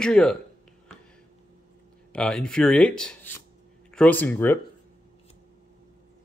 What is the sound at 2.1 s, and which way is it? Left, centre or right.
Speech, centre.